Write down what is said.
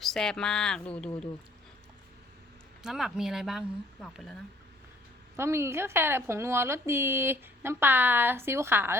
แซ่บมากดูดูดู น้ำหมักมีอะไรบ้างบอกไปแล้วนะ ก็มีก็แค่อะไรผงนัวรสดี น้ำปลาซีอิ๊วขาว